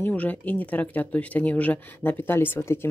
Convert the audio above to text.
Они уже и не тарахтят, то есть они уже напитались вот этим.